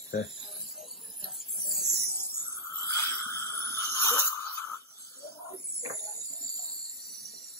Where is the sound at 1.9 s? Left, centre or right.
Right.